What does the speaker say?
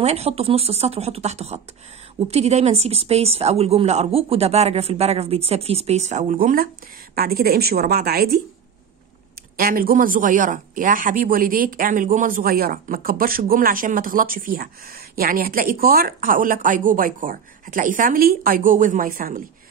حطه في نص السطر وحطه تحت خط، وابتدي دايما سيب space في أول جملة أرجوك، وده paragraph، ال paragraph بيتساب فيه space في أول جملة. بعد كده امشي ورا بعض عادي، اعمل جمل صغيرة يا حبيب والديك، اعمل جمل صغيرة، ما تكبرش الجملة عشان ما تغلطش فيها. يعني هتلاقي car، هقول لك I go by car، هتلاقي family، I go with my family.